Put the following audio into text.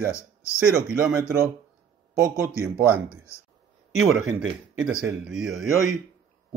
0 kilómetros poco tiempo antes. Y bueno, gente, este es el video de hoy.